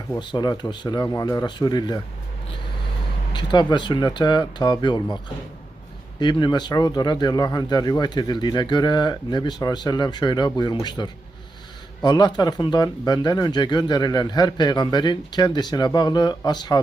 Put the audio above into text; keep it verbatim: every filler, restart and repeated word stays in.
Ve salatu ve selamu ala Resulillah. Kitap ve sünnete tabi olmak. İbn Mes'ud radıyallahu anh'den rivayet edildiğine göre Nebi sallallahu aleyhi ve sellem şöyle buyurmuştur. Allah tarafından benden önce gönderilen her peygamberin kendisine bağlı ashab